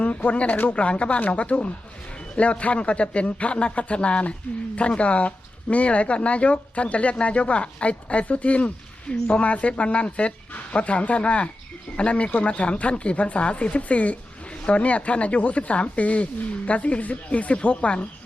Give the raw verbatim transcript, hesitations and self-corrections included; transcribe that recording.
คนกันเนี่ยลูกหลานก็บ้านหนองกระทุ่ม แล้วท่านก็จะเป็นพระนักพัฒนานะท่านก็มีอะไรก็นายก ท่านจะเรียกนายกว่าไอไอสุทินพอมาเสร็จวันนั้นเสร็จก็ถามท่านว่าวันนั้นมีคนมาถามท่านกี่พรรษา สี่สิบสี่ ตอนเนี้ยท่านอายุ หกสิบสาม ปีก็อีกอีก สิบหก วัน